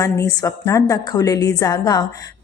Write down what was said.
स्वप्नात दाखवलेली जागा.